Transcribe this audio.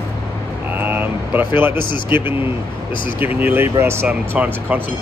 But I feel like this has given you Libra some time to